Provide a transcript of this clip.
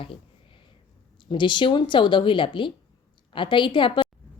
आहे, म्हणजे शिवून 14 होईल आपली. आता इथे आपण.